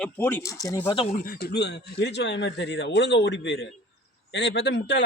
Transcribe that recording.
போடி, என்னை பார்த்தா உனக்கு இழிச்ச வாய் மாதிரி தெரியுதா? ஒழுங்கா ஓடி போயிரு. என்னை பார்த்தா முட்டாள்.